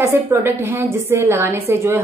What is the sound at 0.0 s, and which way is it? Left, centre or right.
A woman's voice, right.